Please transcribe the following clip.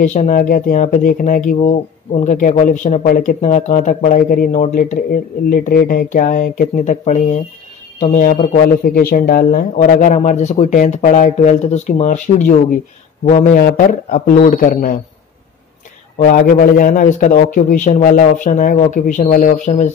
आ गया तो यहाँ पे देखना है कि वो उनका क्या क्वालिफिकेशन है, पढ़े कितना, कहाँ तक पढ़ाई करी, not literate है क्या है, कितने तक पढ़ी हैं, तो हमें यहाँ पर क्वालिफिकेशन डालना है। और अगर हमारे जैसे कोई 10th पढ़ा है, 12th है, तो उसकी मार्कशीट जो होगी वो हमें यहाँ पर अपलोड करना है। और आगे बढ़ जाना। अब इसका ऑक्यूपेशन वाला ऑप्शन आएगा। ऑक्यूपेशन वाले ऑप्शन में।